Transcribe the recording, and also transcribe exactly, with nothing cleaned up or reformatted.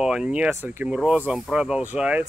Нескольким розам продолжается.